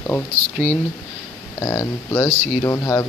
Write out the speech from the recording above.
of the screen, and plus you don't have